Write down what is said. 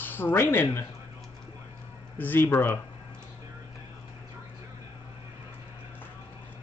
Treinen Zebra.